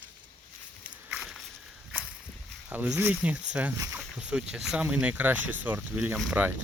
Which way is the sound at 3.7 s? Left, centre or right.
Right.